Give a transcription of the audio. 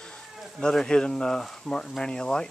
Another hidden Martin Mania light.